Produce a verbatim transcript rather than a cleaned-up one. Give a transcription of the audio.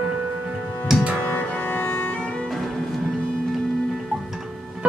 (no speech)